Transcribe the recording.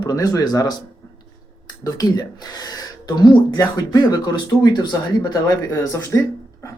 Пронизує зараз довкілля. Тому для ходьби використовуйте взагалі металеві завжди.